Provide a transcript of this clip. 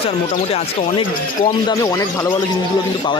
আর মোটামুটি আজকে অনেক কম দামে অনেক ভালো ভালো জিনিসগুলো কিন্তু পাওয়া।